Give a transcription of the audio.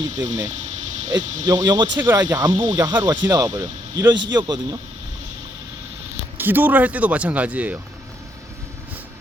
때문에 영어 책을 아예 안 보고 그냥 하루가 지나가 버려. 이런 식이었거든요. 기도를 할 때도 마찬가지예요.